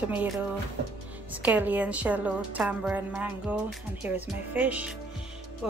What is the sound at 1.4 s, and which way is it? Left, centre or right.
A woman's voice, centre.